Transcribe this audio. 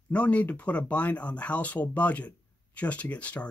No need to put a bind on the household budget just to get started.